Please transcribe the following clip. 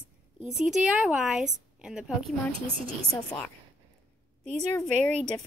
Easy DIYs, and the Pokemon TCG so far. These are very different.